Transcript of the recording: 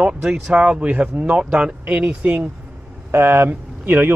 Not detailed. We have not done anything. You know, you'll